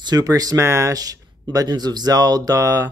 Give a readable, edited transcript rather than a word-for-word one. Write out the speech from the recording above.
Super Smash, Legends of Zelda.